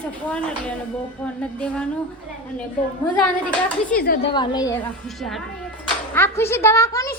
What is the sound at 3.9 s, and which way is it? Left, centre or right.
Speech, left.